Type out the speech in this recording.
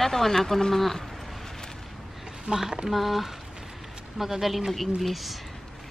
Tatawa na ako ng mga magagaling mag-English.